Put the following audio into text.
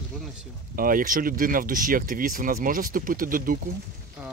Збройних сил. А якщо людина в душі активіст, вона зможе вступити до ДУКу?